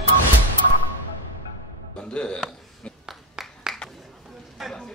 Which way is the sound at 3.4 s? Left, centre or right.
Centre.